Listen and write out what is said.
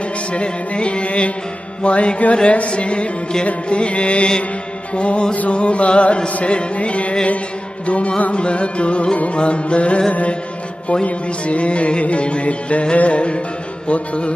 Seni, vay göresim geldi kuzular seni, dumanlı dumanlı, oy bizim eller. Otur.